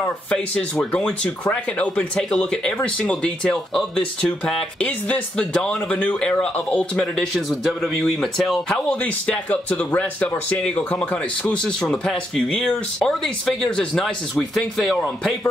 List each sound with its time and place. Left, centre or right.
0.9 s speech: centre
7.2 s speech: centre
8.8 s speech: centre
11.4 s speech: centre